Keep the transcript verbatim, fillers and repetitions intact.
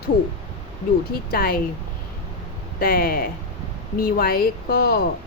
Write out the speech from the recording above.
ถุอยู่ที่ใจ แต่มีไว้ก็